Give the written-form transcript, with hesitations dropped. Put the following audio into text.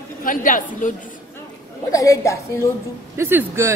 Kán dà sí lójú. Ó tẹ̀lé dà sí lójú. This is good.